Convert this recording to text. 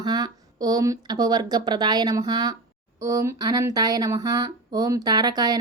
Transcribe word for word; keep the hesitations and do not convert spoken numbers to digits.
ఓం అపవర్గప్రదాయ నమః. ఓం అనంతాయ నమః. ఓం తారకాయ.